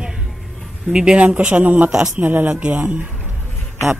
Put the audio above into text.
Bibilhan ko siya nung mataas na lalagyan.